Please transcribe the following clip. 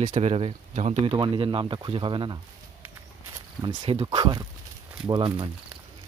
লিস্টটা বেরোবে, যখন তুমি তোমার নিজের নামটা খুঁজে পাবে না, না মানে সে দুঃখ আর বলার নয়।